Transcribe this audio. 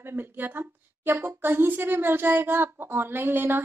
में मिल गया था। ये आपको कहीं से भी मिल जाएगा, आपको ऑनलाइन लेना।